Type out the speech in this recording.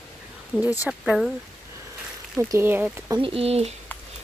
Như sắp tới mà chị anh y.